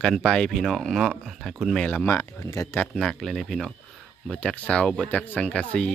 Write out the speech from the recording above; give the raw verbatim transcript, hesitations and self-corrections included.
กันไปพี่น้องเนาะทางคุณแม่ละมะเพิ่นก็จัดหนักเลยเลยพี่น้อง บ่จักเสาบ่จักสังกะสี